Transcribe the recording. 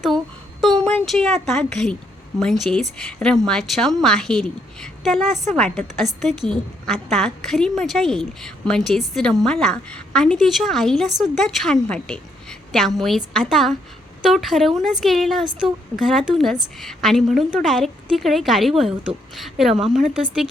तो तो म्हणजे आता घरी, म्हणजेच रमाच्या माहेरी. त्याला असं वाटत असतं की आता खरी मजा येईल, म्हणजेच रमाला आणि तिच्या आईलासुद्धा छान वाटेल. त्यामुळेच आता तो ठरवूनच गेलेला असतो घरातूनच आणि म्हणून तो डायरेक्ट तिकडे गाडी वळवतो. रमा म्हणत असते.